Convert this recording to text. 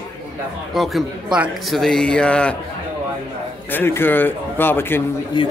Welcome back to the Snooker Barbican